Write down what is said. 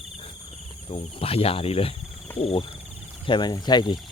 ตรงป่าหญ้านี่เลย โอ้โหใช่ไหมเนี่ยใช่สิ